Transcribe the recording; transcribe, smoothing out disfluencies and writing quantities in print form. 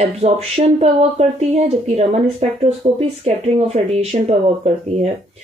Absorption पर work करती है, जबकि Raman spectroscopy scattering of radiation पर वर्क करती है।